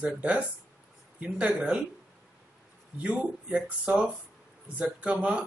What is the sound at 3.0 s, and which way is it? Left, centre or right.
Speech, centre.